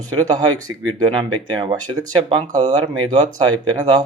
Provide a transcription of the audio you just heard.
Süre daha yüksek bir dönem beklemeye başladıkça bankalar mevduat sahiplerine daha.